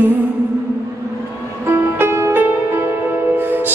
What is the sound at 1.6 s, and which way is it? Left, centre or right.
Music, right.